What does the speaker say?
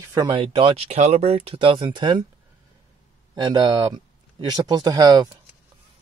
For my Dodge Caliber 2010, and you're supposed to have